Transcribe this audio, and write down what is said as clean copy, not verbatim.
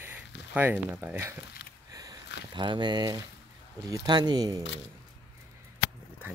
화해했나봐요. 다음에 우리 유탄이.